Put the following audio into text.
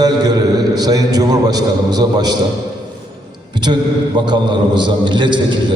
Görevi Sayın Cumhurbaşkanımıza başta, bütün bakanlarımıza, milletvekillerimize,